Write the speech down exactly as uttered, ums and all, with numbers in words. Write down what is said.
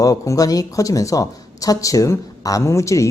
공간이 커지면서 차츰 암흑물질이.